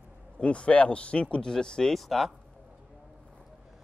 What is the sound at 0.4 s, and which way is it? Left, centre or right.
Speech, left.